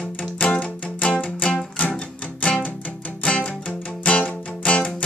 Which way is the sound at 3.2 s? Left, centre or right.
Left.